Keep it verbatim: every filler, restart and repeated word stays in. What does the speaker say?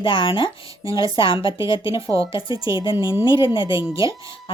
ഇതാണ് നിങ്ങൾ സാമ്പത്തികത്തിന് ഫോക്കസ് ചെയ്ത് നിന്നിരുന്നതെങ്കിൽ.